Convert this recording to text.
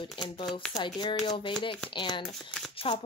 In both sidereal Vedic and tropical.